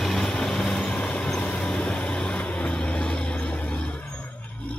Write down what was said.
(no speech)